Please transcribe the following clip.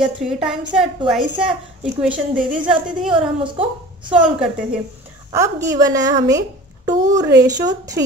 या 3 टाइम्स है, ट्वाइस है, इक्वेशन दे दी जाती थी और हम उसको सॉल्व करते थे। अब गिवन है हमें 2:3।